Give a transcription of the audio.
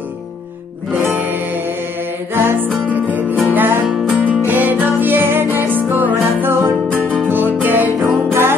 Verás que te dirán que no tienes corazón y que nunca.